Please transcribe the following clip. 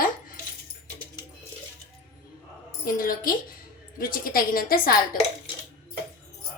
ఇందులోకి రుచికి తగినంత సాల్ట్.